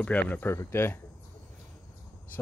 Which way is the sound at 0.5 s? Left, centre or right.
Left.